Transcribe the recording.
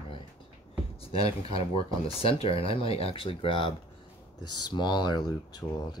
Right. So then I can kind of work on the center, and I might actually grab this smaller loop tool to